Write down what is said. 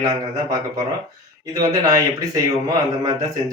தான் பார்க்க போகிறோம். இது வந்து நான் எப்படி செய்வோமோ அந்த மாதிரி தான் செஞ்சு.